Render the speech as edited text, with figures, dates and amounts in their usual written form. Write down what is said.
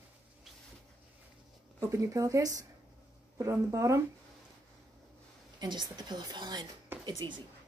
Open your pillowcase, put it on the bottom, and just let the pillow fall in. It's easy.